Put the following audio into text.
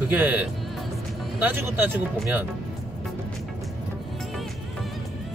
그게 따지고 따지고 보면.